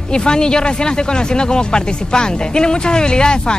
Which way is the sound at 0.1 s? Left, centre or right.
Left.